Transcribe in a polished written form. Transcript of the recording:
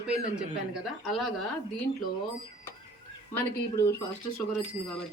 అయిపోయిందని చెప్పాను కదా. అలాగా దీంట్లో మనకి ఇప్పుడు ఫస్ట్ షుగర్ వచ్చింది కాబట్టి.